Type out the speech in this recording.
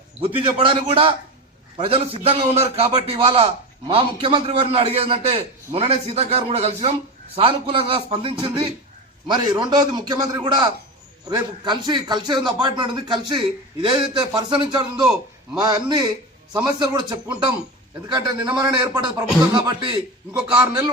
బుద్ధి చెప్పడానికి కూడా ప్రజలు సిద్ధంగా ఉన్నారు. కాబట్టి ఇవాళ మా ముఖ్యమంత్రి వారిని అడిగేదంటే మొన్ననే సీతక్క గారు కూడా కలిసినాం, సానుకూలంగా స్పందించింది. మరి రెండోది ముఖ్యమంత్రి కూడా రేపు కలిసే ఉంది, అపాయింట్మెంట్ ఉంది, కలిసి ఇదేదైతే పర్సన్ ఇన్ఛార్జ్ ఉందో మా అన్ని సమస్యలు కూడా చెప్పుకుంటాం. ఎందుకంటే నిన్న మొన్ననే ఏర్పడ్డది ప్రభుత్వం కాబట్టి ఇంకొక 6 నెలలు.